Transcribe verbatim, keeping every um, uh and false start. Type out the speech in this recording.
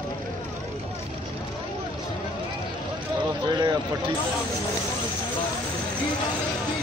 चलो पेड़े पट्टी।